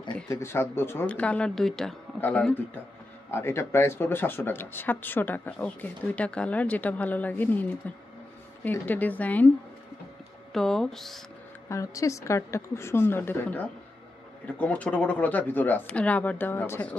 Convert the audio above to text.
1 থেকে 7 বছর। কালার দুইটা। কালার দুইটা। আর এটা প্রাইস পড়বে 700 টাকা। 700 টাকা। ওকে, দুইটা কালার, যেটা ভালো লাগে নিয়ে নেবেন। একটা ডিজাইন টপস আর হচ্ছে স্কার্টটা খুব সুন্দর দেখুন। এটা কোমর ছোট বড় করা যায়, ভিতরে আছে রাবার দেওয়া আছে।